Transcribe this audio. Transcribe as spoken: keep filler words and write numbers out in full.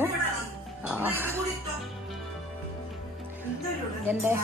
ഇതെന്റെ.